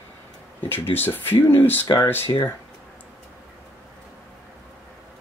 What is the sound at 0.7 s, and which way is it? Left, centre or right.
Speech, left.